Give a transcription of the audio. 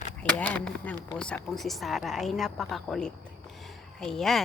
Ayan, ng pusa kong si Sarah ay napakakulit. Ayan.